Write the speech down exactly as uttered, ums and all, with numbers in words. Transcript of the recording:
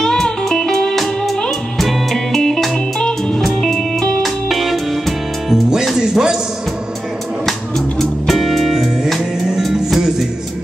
Wednesday's worse. And Thursday's.